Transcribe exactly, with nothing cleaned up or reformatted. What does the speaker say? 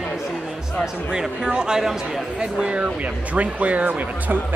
See this. Uh, some great apparel items. We have headwear, we have drinkware, we have a tote bag.